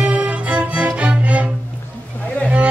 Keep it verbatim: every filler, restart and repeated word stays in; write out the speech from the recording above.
(no speech)